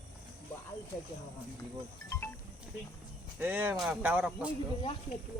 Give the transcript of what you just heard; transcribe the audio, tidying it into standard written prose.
A tower of.